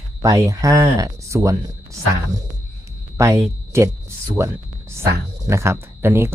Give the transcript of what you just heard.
ไป5ส่วน3ไป7ส่วน3นะครับตอนนี้